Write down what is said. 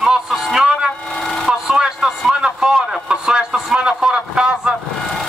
Nossa Senhora passou esta semana fora, passou esta semana fora de casa.